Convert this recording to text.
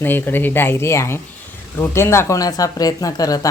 इकडे ही डायरी आहे. रुटीन दाखवण्याचा प्रयत्न करत.